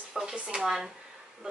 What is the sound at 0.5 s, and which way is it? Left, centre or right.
Speech, centre.